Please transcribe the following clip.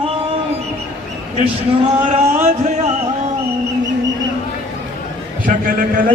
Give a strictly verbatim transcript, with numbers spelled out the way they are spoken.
कृष्णमाराधयामि। सकल कल।